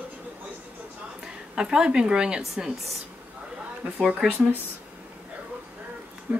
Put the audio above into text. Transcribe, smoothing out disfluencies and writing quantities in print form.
I've probably been growing it since before Christmas. I'm